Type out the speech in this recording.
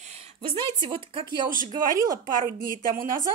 Вы знаете, вот как я уже говорила пару дней тому назад,